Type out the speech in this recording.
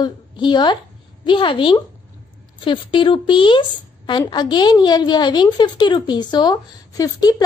Here we having 50 rupees and again here we having 50 rupees. So 50.